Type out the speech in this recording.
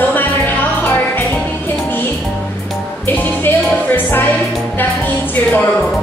No matter how hard anything can be, if you fail the first time, that means you're normal.